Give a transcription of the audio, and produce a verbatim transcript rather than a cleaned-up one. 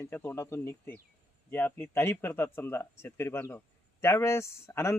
त्यांच्या तोंडातून निघते, जे आपली तारीफ करतात समजा शेतकरी बांधव, त्यावेळेस आनंद.